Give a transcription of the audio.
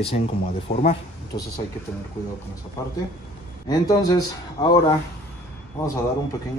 Empiecen como a deformar. Entonces hay que tener cuidado con esa parte. Entonces ahora vamos a dar un pequeño